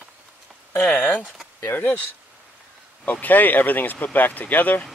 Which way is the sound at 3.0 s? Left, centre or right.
Left.